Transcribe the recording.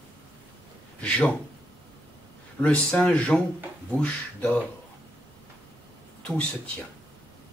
Jean, le saint Jean, bouche d'or. Tout se tient.